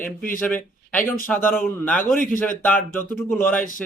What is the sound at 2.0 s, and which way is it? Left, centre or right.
Speech, left.